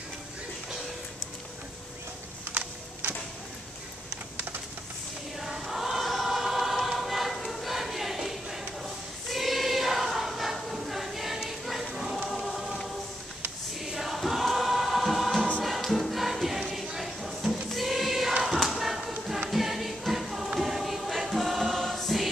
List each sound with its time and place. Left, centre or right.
2.4 s a sound: right
5.4 s choir: centre
11.4 s a sound: centre
12.3 s choir: centre
15.6 s music: centre
20.5 s choir: centre